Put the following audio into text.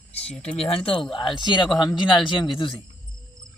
શેઠે બેહાની તો આલસી રાખો, સમજીને આલસી એમ કીધું છે.